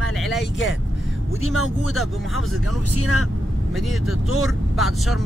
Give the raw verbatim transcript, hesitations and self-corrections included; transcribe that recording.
العلايجات، ودي موجودة بمحافظة جنوب سيناء، مدينة الطور بعد شرم.